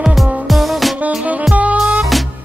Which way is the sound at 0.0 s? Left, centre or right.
Centre.